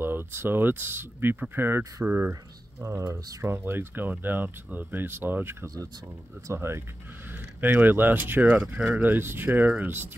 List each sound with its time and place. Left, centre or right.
0.0 s speech: right
7.2 s speech: right
8.7 s speech: centre
9.0 s speech: right